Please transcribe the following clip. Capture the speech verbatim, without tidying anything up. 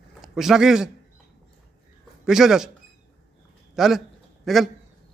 कुछ ना कहीं, पीछे हो जा, चल निकल।